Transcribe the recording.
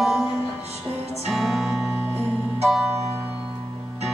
是遭遇。